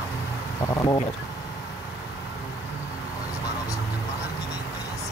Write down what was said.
और इस बार ऑफ के बाहर की गेंद।